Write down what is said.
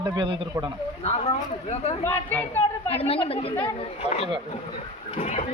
ಡಬ್ಬಿ ಅದು ಇದ್ರ ಕೊಡೋಣ. ಅದು ಮೊನ್ನೆ ಬಂದಿತ್ತು. ಬಾಟ್ಲಿ ಬೇಡ.